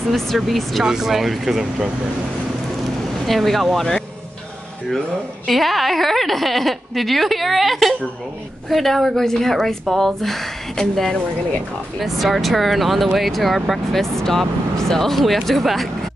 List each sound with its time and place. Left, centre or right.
0.4 s a woman's voice: centre
3.3 s a woman's voice: centre
5.5 s a woman's voice: centre